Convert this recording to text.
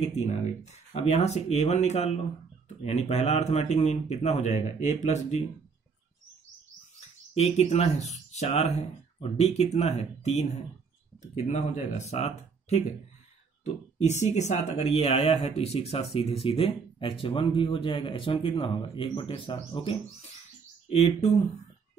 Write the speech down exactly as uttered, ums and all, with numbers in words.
तीन आ गई। अब यहाँ से ए वन निकाल लो, तो यानी पहला अर्थमेटिक मीन कितना हो जाएगा, ए प्लस डी। ए कितना है, चार है, और डी कितना है, तीन है, तो कितना हो जाएगा, सात। ठीक है, तो इसी के साथ अगर ये आया है तो इसी के साथ सीधे सीधे एच वन भी हो जाएगा। एच वन कितना होगा, एक बटे सात। Okay, A to.